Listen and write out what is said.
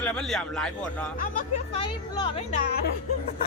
แล้วมันเหลี่ยมหลายหมดเนาะ เอามาคือไฟหล่อแมงดา